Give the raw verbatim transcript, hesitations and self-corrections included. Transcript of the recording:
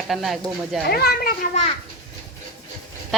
ના, બહુ મજા આવે. હમણાં ખાવા.